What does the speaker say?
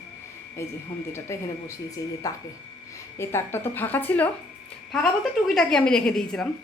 এই যে হোম থিয়েটারটা এখানে বসিয়েছি, এই যে তাকে, এই তাকটা তো ফাঁকা ছিল, ফাঁকা বলতে টুকিটাকি আমি রেখে দিয়েছিলাম।